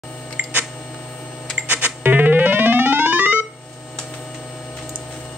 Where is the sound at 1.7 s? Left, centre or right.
Right.